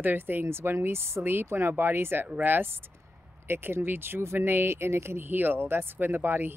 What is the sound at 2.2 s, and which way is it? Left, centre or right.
Speech, right.